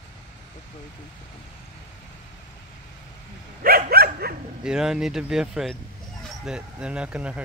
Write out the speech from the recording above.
You don't need to be afraid. They're not gonna hurt.